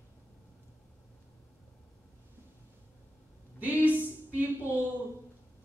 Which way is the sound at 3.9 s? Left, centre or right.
Right.